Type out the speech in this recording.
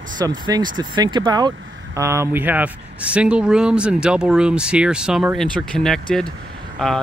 Some things to think about. We have single rooms and double rooms here. Some are interconnected.